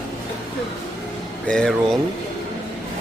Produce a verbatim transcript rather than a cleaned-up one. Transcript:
메론.